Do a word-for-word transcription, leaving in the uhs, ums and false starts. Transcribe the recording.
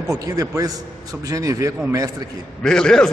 Um pouquinho depois sobre G N V com o mestre aqui. Beleza?